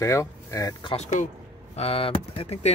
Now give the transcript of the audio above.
Sale at Costco. I think they